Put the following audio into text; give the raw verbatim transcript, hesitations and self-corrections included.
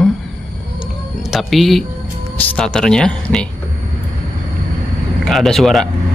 Tapi starternya nih ada suara.